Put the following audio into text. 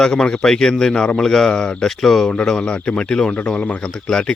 మనకి పైకి ఏంది నార్మల్గా డస్ట్లో ఉండడం వల్ల, అంటే మట్టిలో ఉండడం వల్ల మనకు అంత క్లారిటీ.